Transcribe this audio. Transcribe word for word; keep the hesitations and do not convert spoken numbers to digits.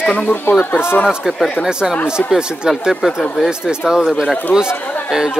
Con un grupo de personas que pertenecen al municipio de Citlaltépetl de este estado de Veracruz. Eh,